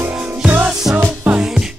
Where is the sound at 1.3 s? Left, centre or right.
Centre.